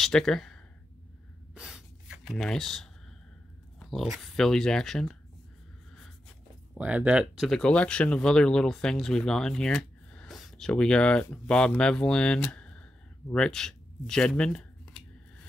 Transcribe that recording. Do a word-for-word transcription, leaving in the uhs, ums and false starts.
Sticker. Nice. A little Phillies action. We'll add that to the collection of other little things we've gotten here. So we got Bob Melvin, Rich Gedman.